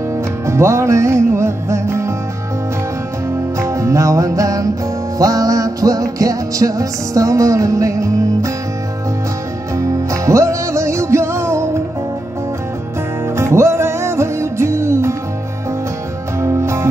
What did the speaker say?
Burning within. Now and then, firelight will catch us stumbling in. Wherever you go, whatever you do.